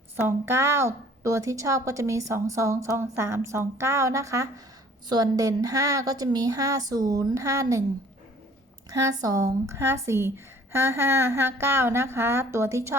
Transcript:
29 ตัวที่ชอบก็จะมี 22 23 29 นะคะ ส่วนเด่น 5 ก็จะมี 50 51 52 54 55 59 นะคะ ตัวที่ชอบ